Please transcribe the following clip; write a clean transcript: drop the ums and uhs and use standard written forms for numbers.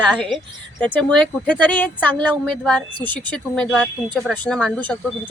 आहे. त्याच्यामुळे कुठेतरी एक चांगला उमेदवार, सुशिक्षित उमेदवार तुमचे प्रश्न मांडू शकतो, तुमच्या.